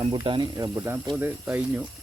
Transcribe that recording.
Rambutan ഇപ്പോൾ ഇത് കഴിഞ്ഞു.